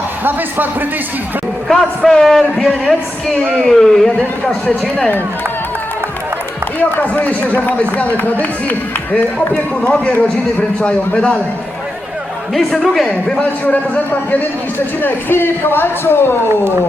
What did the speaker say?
Na Wyspach Brytyjskich Kacper Bieniecki, jedynka Szczecinek. I okazuje się, że mamy zmianę tradycji. Opiekunowie rodziny wręczają medale. Miejsce drugie wywalczył reprezentant jedynki Szczecinek Filip Kowalczuk.